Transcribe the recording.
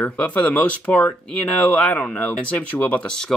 But for the most part, you know, I don't know. And say what you will about the sculpt.